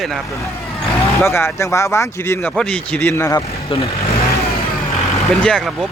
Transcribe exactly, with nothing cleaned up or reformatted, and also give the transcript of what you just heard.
นะครับตัวนี้ แล้วก็จังหวะวางขีดินกับพอดีขีดินนะครับตัวนี้ เป็นแยกระบบ